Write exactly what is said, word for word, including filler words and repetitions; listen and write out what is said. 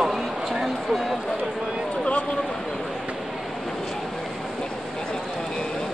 ちっちゃいですね。